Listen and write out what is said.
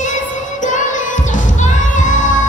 Girl is on fire.